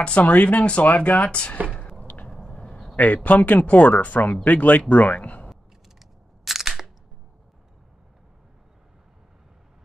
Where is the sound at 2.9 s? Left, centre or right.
Left.